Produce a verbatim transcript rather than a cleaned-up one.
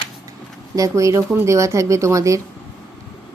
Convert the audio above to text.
দেখো, এরকম দেওয়া থাকবে তোমাদের।